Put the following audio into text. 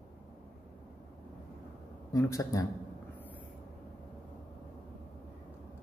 Nhấn nút xác nhận.